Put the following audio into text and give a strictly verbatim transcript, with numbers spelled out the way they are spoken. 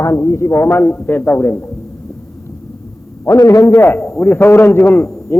한 이십오만 됐다고 그럽니다. 오늘 현재 우리 서울은 지금.